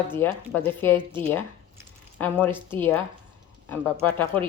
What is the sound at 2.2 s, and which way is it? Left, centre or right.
Speech, centre.